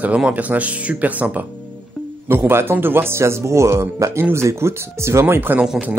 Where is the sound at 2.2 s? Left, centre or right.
Right.